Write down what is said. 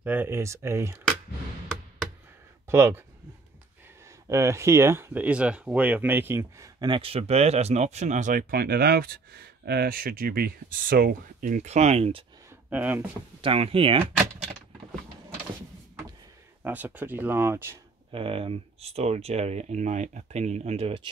There is a plug. Here there is a way of making an extra bed as an option, as I pointed out, should you be so inclined. Down here, that's a pretty large storage area in my opinion, under a